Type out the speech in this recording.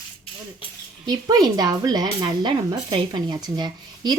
இப்போ இந்த அவலை நல்லா நம்ம ஃப்ரை பண்ணியாச்சுங்க.